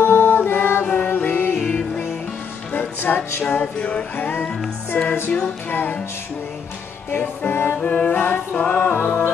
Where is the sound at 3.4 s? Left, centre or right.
Left.